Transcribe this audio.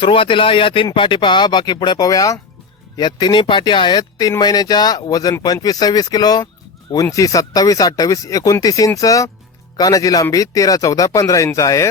सुरुवातीला या तीन पाटी पहा, बाकी पुढे पाहूया. या तिन्ही पाटी आहेत 3 महिन्याच्या, वजन 25-26 किलो, उंची 27, 28, 29 इंच, कानाची लांबी 13, 14, 15 इंच आहे.